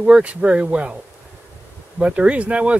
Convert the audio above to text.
Works very well. But the reason I was